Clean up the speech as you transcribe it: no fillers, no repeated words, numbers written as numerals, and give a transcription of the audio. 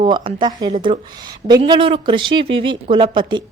ಅಂತ ಹೇಳಿದರು. ಬೆಂಗಳೂರು ಕೃಷಿ ವಿವಿ ಕುಲಪತಿ.